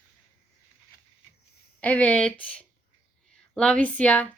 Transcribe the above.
Evet. Lavisya.